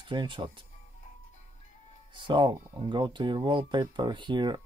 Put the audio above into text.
Screenshot. So go to your wallpaper here.